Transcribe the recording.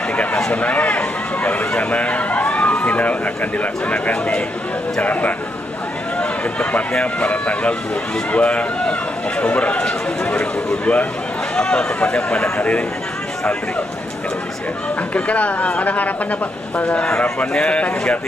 Tingkat nasional yang rencana final akan dilaksanakan di Jakarta. Mungkin tepatnya pada tanggal 22 Oktober 2022 atau tepatnya pada Hari Santri Indonesia. Kira-kira ada harapannya, Pak? Harapannya kegiatan